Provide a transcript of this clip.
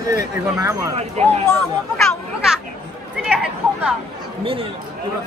一个买嘛。我不敢，我不敢，这里很痛的。美女。